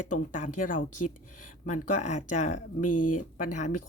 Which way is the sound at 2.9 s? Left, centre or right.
Left.